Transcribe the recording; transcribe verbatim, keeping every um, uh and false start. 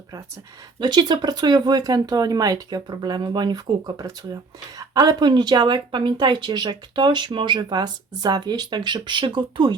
Pracy. No ci, co pracują w weekend, to nie mają takiego problemu, bo oni w kółko pracują. Ale poniedziałek, pamiętajcie, że ktoś może Was zawieść, także przygotujcie.